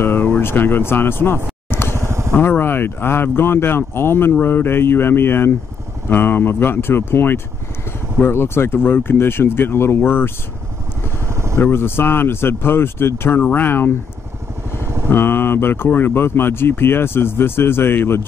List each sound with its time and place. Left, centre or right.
0.0 s speech: left
1.7 s vehicle: left
2.0 s vehicle: right
2.3 s speech: left
11.2 s vehicle: right
11.6 s speech: left
15.0 s speech: left